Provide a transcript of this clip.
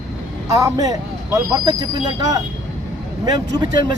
ఆ ఆమె వాళ్ళ భర్తకు చెప్పిందంట, మేము చూపించే.